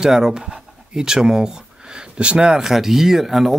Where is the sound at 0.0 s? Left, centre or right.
Centre.